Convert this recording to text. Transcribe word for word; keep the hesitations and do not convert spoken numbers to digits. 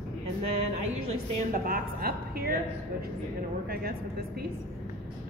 And then I usually stand the box up here, which isn't gonna work, I guess, with this piece.